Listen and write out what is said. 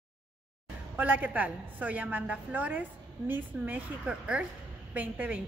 Hola, ¿qué tal? Soy Amanda Flores, Miss México Earth 2021.